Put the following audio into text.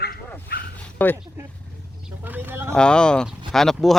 Oo, hanap buhay.